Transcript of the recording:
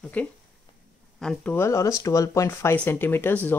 Okay, and 12 or 12.5 centimeters is